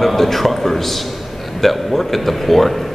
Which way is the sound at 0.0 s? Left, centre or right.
Centre.